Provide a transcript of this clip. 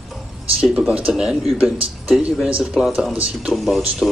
Schepen Bart de Nijn, u bent tegen wijzerplaten aan de Sint-Romboutstoren.